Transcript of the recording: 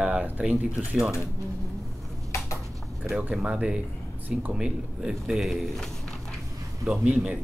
Las tres instituciones, creo que más de 5.000, de 2.000 médicos.